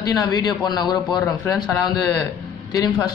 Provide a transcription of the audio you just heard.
நான் வீடியோ போடனா கூட போடுறேன் ஃப்ரெண்ட்ஸ். ஆனால் வந்து திரும்பி ஃபஸ்ட்.